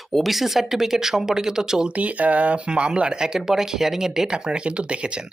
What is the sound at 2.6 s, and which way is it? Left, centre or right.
Speech, right.